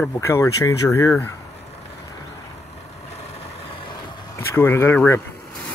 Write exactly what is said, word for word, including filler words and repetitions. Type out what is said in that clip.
Purple color changer here. Let's go ahead and let it rip.